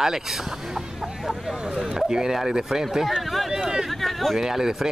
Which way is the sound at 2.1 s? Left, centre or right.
Right.